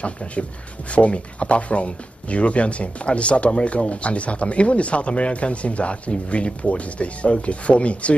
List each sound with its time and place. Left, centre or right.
0.0 s speech: left